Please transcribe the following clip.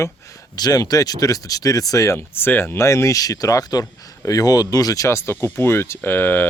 GMT 404 CN. Це найнижчий трактор. Його дуже часто купують.